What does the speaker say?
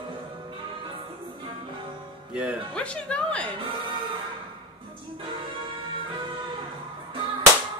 Yeah. Where's she going?